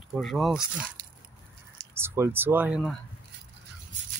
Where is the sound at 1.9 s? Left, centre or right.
Centre.